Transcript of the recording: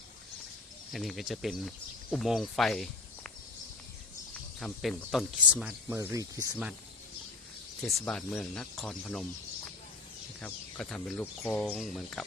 อันนี้ก็จะเป็นอุโมงค์ไฟ ทำเป็นต้นคริสต์มาส Merry Christmas เทศบาลเมืองนครพนม นะครับ ก็ทำเป็นรูปโค้งเหมือนกับ